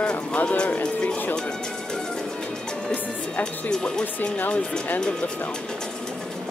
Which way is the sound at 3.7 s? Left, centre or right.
Centre.